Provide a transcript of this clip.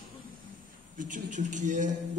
Bütün Türkiye.